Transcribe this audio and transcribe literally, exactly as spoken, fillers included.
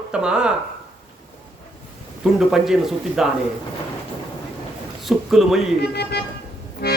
ಉತ್ತಮ ತುಂಡು ಪಂಜೆಯನ್ನು ಸುತ್ತಿದ್ದಾನೆ. ಸುಕ್ಕಲು ಮೈ.